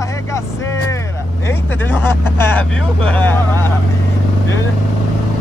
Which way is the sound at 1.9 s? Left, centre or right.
Centre.